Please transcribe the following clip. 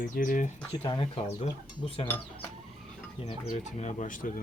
Geriye iki tane kaldı. Bu sene yine üretimine başladım.